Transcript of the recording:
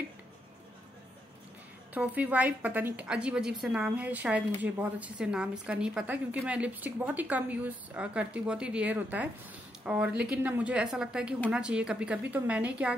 थ्रोफी vibe, पता नहीं अजीब अजीब से नाम है, शायद मुझे बहुत अच्छे से नाम इसका नहीं पता क्योंकि मैं लिपस्टिक बहुत ही कम यूज़ करती हूँ, बहुत ही रेयर होता है। और लेकिन ना मुझे ऐसा लगता है कि होना चाहिए कभी कभी। तो मैंने क्या